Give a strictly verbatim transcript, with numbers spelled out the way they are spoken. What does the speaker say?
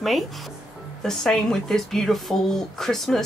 Me. The same with this beautiful Christmas.